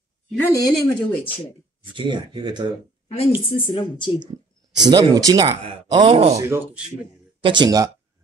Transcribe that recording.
伊拉来来嘛就回去了。附近啊，就搿搭。阿拉儿子住辣附近。住辣附近啊？哦，搿近个。